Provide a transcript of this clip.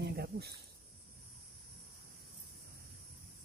Gabus.